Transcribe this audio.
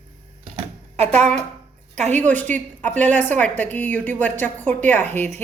आता काही गोष्टी आपल्याला असं वाटतं की यूट्यूबवरच्या खोटे आहेत.